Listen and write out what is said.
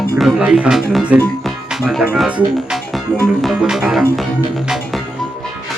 เริ่มไหลข้ามถนนเส้นบ้านจางราสู่หมู่1ตำบลปะการัง